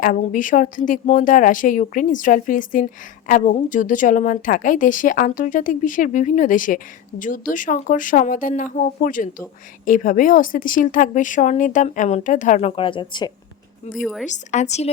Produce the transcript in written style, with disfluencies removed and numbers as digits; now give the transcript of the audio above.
এবং বিশ্ব অর্থনৈতিক মন্দা, রাশিয়া, ইউক্রেন, ইসরায়েল, ফিলিস্তিন এবং যুদ্ধ চলমান থাকায় দেশে আন্তর্জাতিক বিশ্বের বিভিন্ন দেশে যুদ্ধ সংকট সমাধান না হওয়া পর্যন্ত এভাবেই অস্থিতিশীল থাকবে স্বর্ণের দাম, এমনটা ধারণা করা যাচ্ছে। ভিউয়ার্স, আজ ছিল।